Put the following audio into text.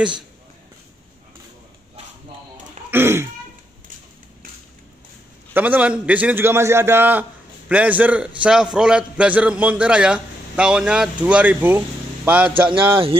Teman-teman, di sini juga masih ada Blazer Chevrolet Blazer Montera ya. Tahunnya 2000, pajaknya